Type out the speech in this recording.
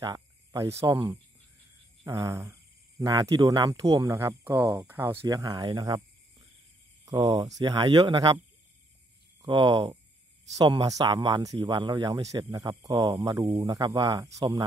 จะไปซ่อม นาที่โดนน้ำท่วมนะครับ ก็ข้าวเสียหายนะครับ ก็เสียหายเยอะนะครับ ก็ ซ่อมมา3 วัน 4 วันแล้วยังไม่เสร็จนะครับ ก็มาดูนะครับว่าซ่อมนา